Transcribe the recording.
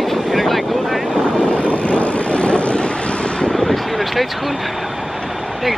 Ik ga gelijk doorrijden. Oh, is hier nog steeds groen? Ik denk